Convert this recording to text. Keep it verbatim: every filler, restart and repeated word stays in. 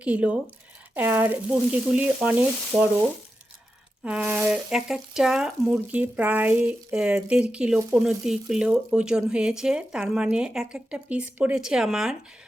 Kilo. আর মুরগিগুলি অনেক বড়, আর এক একটা মুরগি প্রায় দেড় কিলো, পনেরো দুই কিলো ওজন হয়েছে। তার মানে এক একটা পিস পড়েছে আমার।